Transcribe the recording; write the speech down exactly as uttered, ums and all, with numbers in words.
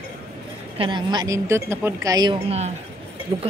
Kanang manindot na pod kayo nga lugar.